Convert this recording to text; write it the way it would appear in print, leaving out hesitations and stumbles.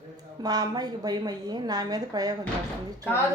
మా అమ్మాయికి భయం అయ్యి నా మీద ప్రయోగం చేస్తుంది.